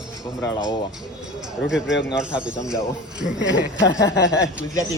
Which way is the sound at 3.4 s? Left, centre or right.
Left.